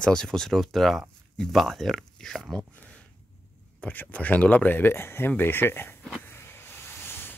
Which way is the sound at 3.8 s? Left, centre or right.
Centre.